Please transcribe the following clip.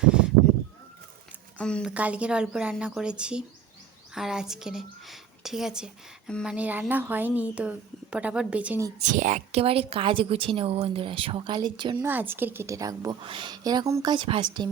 কালকের অল্প রান্না করেছি আর আজকের, ঠিক আছে, মানে রান্না হয়নি, তো পটাপট বেছে নিচ্ছি, একেবারে কাজ গুছিয়ে নেবো বন্ধুরা। সকালের জন্য আজকের কেটে রাখবো, এরকম কাজ ফার্স্ট টাইম।